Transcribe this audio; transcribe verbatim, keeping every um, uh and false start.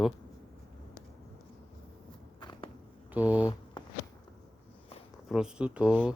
To po prostu to.